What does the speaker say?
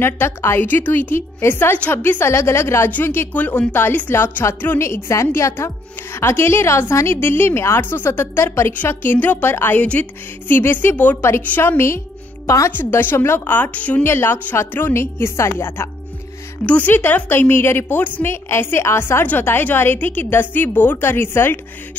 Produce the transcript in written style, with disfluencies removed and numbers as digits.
तक आयोजित हुई थी। इस साल 26 अलग अलग राज्यों के कुल 39 लाख छात्रों ने एग्जाम दिया था। अकेले राजधानी दिल्ली में 877 परीक्षा केंद्रों पर आयोजित सीबीएसई बोर्ड परीक्षा में 5.80 लाख छात्रों ने हिस्सा लिया था। दूसरी तरफ कई मीडिया रिपोर्ट्स में ऐसे आसार जताए जा रहे थे कि 10वीं बोर्ड का रिजल्ट।